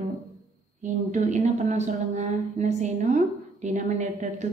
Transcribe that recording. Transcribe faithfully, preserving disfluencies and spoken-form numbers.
Into என்ன பண்ண சொல்லுங்கள்? என்ன செய்யணும்? டினாமினேட்டர்.